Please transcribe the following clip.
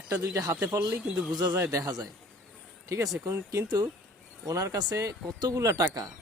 একটা দুইটা হাতে পড়লেই কিন্তু বোঝা যায়, দেখা যায়, ঠিক আছে। কিন্তু ওনার কাছে কতগুলা টাকা।